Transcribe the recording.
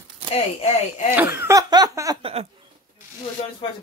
Hey, hey, hey. You was on this person.